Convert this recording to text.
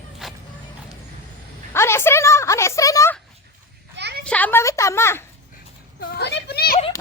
ಅವನ ಹೆಸ್ರೇನು? ಅವನ ಹೆಸ್ರೇನು? ಶಾಂಭವಿ ತಮ್ಮ.